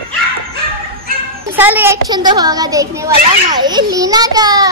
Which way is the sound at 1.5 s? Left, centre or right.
Centre.